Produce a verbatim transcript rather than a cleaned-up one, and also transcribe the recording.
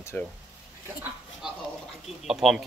Two. Uh-oh, I can get A pumpkin.